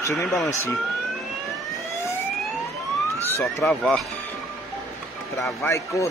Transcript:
Precisa nem balancinho. Só travar. Travar e correr.